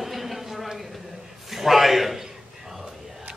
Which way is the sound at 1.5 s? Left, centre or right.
Centre.